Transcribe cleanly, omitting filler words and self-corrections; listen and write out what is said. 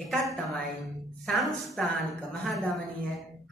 එකක් තමයි සංස්ථානික මහා ධමනිය.